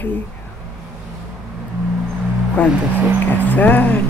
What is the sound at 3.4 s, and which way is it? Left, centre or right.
Speech, left.